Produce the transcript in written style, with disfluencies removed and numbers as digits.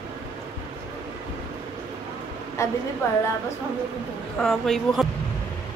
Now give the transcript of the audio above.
अभी भी पढ़ रहा है, बस हम लोग को। हाँ वही वो।